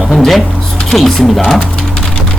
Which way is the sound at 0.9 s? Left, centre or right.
Centre.